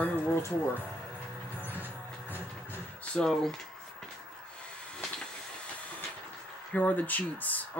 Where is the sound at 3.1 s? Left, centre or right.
Centre.